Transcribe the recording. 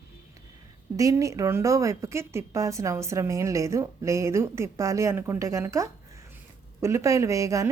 దీన్ని రెండో వైపుకి తిప్పాల్సిన అవసరం ఏం లేదు. లేదు తిప్పాలి అనుకుంటే కనుక ఉల్లిపాయలు వేయగానే.